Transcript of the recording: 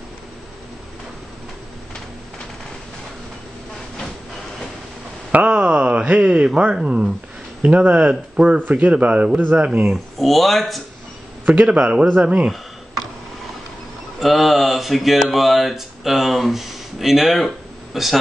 Oh, hey, Martin. You know that word, forget about it. What does that mean? What? Forget about it. What does that mean? Forget about it. You know,